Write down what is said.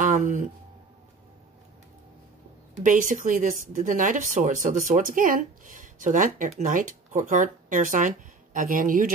Basically, the Knight of Swords. So the swords again. So that Knight, court card, air sign. Again, you.